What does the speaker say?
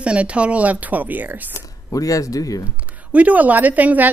And a total of 12 years. What do you guys do here? We do a lot of things at